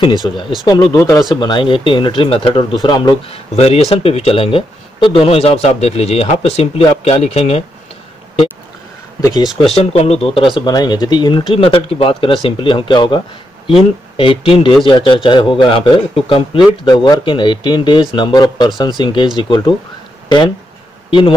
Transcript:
Finish हो जाए। इसको हम लोग दो तरह से बनाएंगे, एक तो यूनिटरी मेथड और दूसरा हम लोग वेरिएशन पे भी चलेंगे। तो दोनों हिसाब से आप देख लीजिए। यहाँ पे सिंपली आप क्या लिखेंगे, देखिए इस क्वेश्चन को हम लोग दो तरह से बनाएंगे। यदि यूनिटरी मेथड की बात करें सिंपली हम क्या होगा, इन 18 डेज या चाहे होगा यहाँ पे to complete the work in 18 days number of persons engaged equal to 10 in।